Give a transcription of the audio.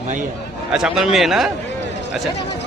আচ্ছা, আপনার মেয়ে না? আচ্ছা।